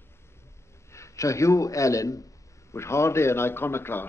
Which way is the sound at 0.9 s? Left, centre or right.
Left.